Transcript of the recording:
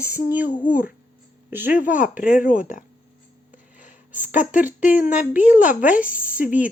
Снігур, жива природа. Скатертина біла весь світ.